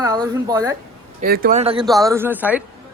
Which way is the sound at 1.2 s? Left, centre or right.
Right.